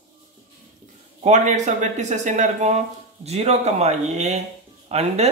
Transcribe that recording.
Coordinates of vertices என்ன இருக்கும்? 0 comma a and.